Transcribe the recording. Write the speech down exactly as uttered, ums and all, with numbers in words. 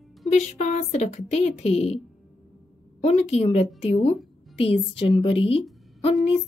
विश्वास रखते थे। उनकी मृत्यु तीस जनवरी उन्नीस।